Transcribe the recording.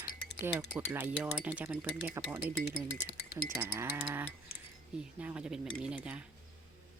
แก้กรดไหลย้อนนะจ๊ะเพื่อนๆแก้กระเพาะได้ดีเลยนะจ๊ะเพื่อนจ๋า นี่หน้าก็จะเป็นแบบนี้นะจ๊ะ